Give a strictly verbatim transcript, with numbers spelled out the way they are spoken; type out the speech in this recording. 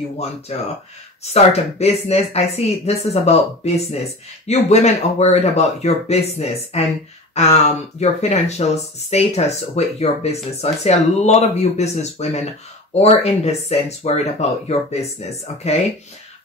You want to start a business. I see this is about business. You women are worried about your business and um, your financial status with your business. So I see a lot of you business women or in this sense worried about your business, okay?